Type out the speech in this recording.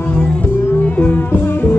(no speech)